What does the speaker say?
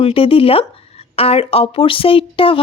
উল্টে দিলাম আর অপর সাইডটা।